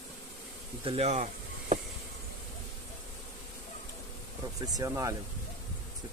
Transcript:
Для професіоналів.